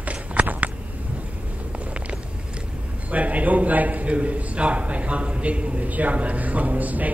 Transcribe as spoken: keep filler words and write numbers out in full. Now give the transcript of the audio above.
Well, I don't like to start by contradicting the chairman in one respect.